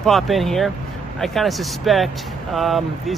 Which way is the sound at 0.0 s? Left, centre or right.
Centre.